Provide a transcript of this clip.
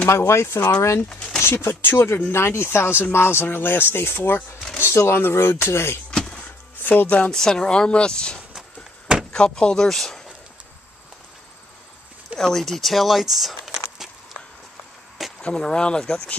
My wife, an RN, she put 290,000 miles on her last A4, still on the road today. Fold down center armrests, cup holders, LED taillights. Coming around, I've got the key.